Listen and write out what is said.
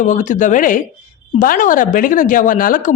ಹೋಗುತ್ತಿದ್ದ ವೇಳೆ ಭಾನುವಾರ ಬೆಳಗಿನ ಜಾವ 4.